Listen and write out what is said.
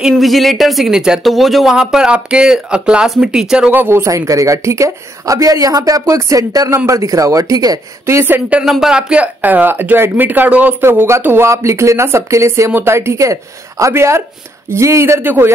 Invigilator signature, तो वो जो वहां पर आपके क्लास में टीचर होगा वो साइन करेगा, ठीक है। अब यार यहाँ पे आपको एक सेंटर नंबर दिख रहा होगा, ठीक है। तो ये सेंटर नंबर आपके जो एडमिट कार्ड होगा उस पर होगा, तो वो आप लिख लेना, सबके लिए सेम होता है, ठीक है। अब यार ये इधर देखो,